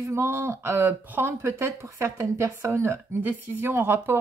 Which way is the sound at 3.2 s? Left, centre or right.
Right.